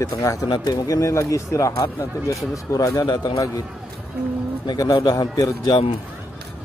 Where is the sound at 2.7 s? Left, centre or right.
Left.